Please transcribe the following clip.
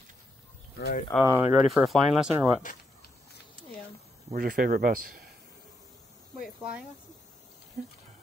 All right, you ready for a flying lesson or what? Yeah. Where's your favorite bus? Wait, flying lesson?